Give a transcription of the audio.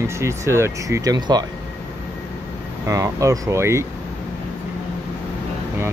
7次的区间快，二水。我们。